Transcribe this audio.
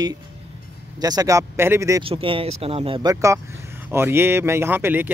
जैसा कि आप पहले भी देख चुके हैं, इसका नाम है बरका और ये मैं यहाँ पे लेके।